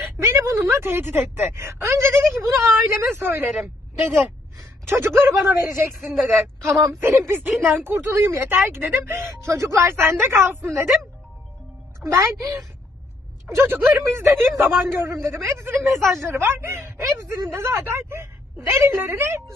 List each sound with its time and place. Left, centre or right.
0.2 s speech: right
3.5 s a woman's voice: centre
4.5 s a man's voice: right
12.0 s a woman's voice: right
13.6 s speech: right
16.0 s a woman's voice: centre
16.2 s speech: right